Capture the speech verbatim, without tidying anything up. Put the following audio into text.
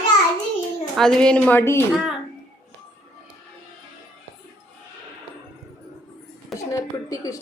அது வேணுமாடி? கிருஷ்ணர், குட்டி.